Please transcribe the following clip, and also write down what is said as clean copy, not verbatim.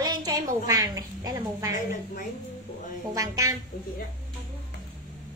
Lên cho em màu vàng này, đây là màu vàng. Đây là máy của màu vàng cam của chị đấy.